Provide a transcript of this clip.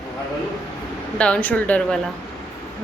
Down शोल्डरवाला.